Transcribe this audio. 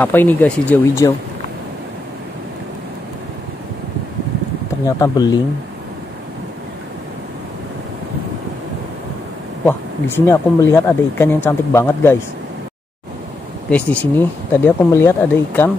Apa ini guys, hijau-hijau? Ternyata beling. Wah, di sini aku melihat ada ikan yang cantik banget guys. Guys, di sini tadi aku melihat ada ikan.